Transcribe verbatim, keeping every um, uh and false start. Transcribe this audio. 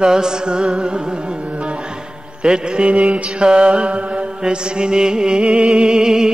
Dertlinin çaresini.